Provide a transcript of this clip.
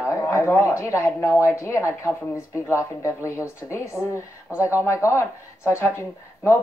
I really did. I had no idea, and I'd come from this big life in Beverly Hills to this. I was like, oh my God. So I typed in Mel.